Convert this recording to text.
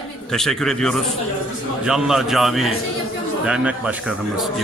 Teşekkür ediyoruz. Canlar Camii Dernek Başkanımız.